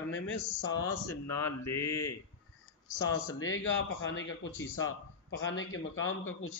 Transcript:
करने में सांस ना ले। सांस लेगा, पखाने का कुछ हिस्सा, पखाने के मकाम का कुछ।